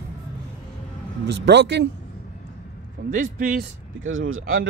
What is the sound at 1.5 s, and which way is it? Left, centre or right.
Speech, right.